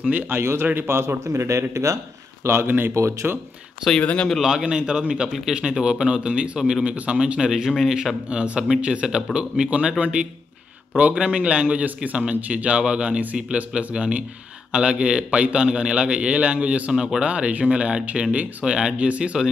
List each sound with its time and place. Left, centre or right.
0.0 s a man's voice: right
0.4 s a man's voice: right
1.2 s a man's voice: right
2.4 s a man's voice: right
4.0 s speech: left
4.4 s a man's voice: centre
5.3 s speech: centre
5.6 s a man's voice: centre
16.9 s a man's voice: centre